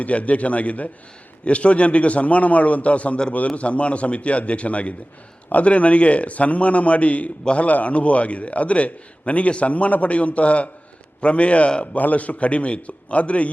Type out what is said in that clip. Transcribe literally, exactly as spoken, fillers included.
ಸಮಿತಿಯ ಅಧ್ಯಕ್ಷನಾಗಿದ್ದೆ. ಎಷ್ಟೋ ಜನರಿಗೆ ಸನ್ಮಾನ ಮಾಡುವಂತಹ ಸಂದರ್ಭದಲ್ಲೂ ಸನ್ಮಾನ ಸಮಿತಿಯ ಅಧ್ಯಕ್ಷನಾಗಿದ್ದೆ. ಆದರೆ ನನಗೆ ಸನ್ಮಾನ ಮಾಡಿ ಬಹಳ ಅನುಭವ ಆಗಿದೆ. ಆದರೆ ನನಗೆ ಸನ್ಮಾನ ಪಡೆಯುವಂತಹ ಪ್ರಮೇಯ ಬಹಳಷ್ಟು ಕಡಿಮೆ ಇತ್ತು. ಆದರೆ.